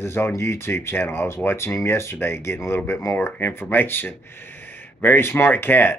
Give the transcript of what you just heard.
His own YouTube channel. I was watching him yesterday, getting a little bit more information. Very smart cat.